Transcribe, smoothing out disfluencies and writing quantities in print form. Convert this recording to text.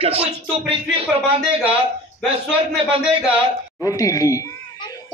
कुछ तू पृथ्वी पर बांधेगा वह स्वर्ग में बंधेगा। रोटी ली।